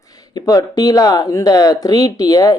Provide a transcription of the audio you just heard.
இப்போ டீலா இந்த 3 டீயை.